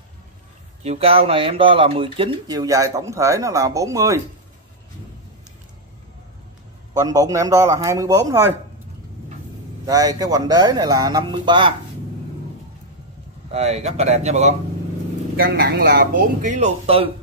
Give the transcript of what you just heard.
Chiều cao này em đo là 19, chiều dài tổng thể nó là 40. Hoành bụng này em đo là 24 thôi. Đây, cái hoành đế này là 53. Đây, rất là đẹp nha bà con. Cân nặng là 4 kg 4.